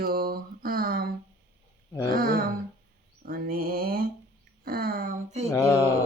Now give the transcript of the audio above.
આમ આમ અને આમ થઈ ગયો.